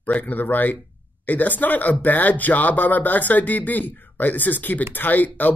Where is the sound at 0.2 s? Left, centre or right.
Left.